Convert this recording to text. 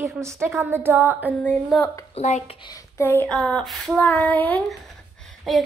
You can stick on the door and they look like they are flying. Or you